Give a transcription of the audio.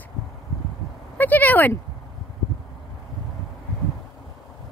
What you doing?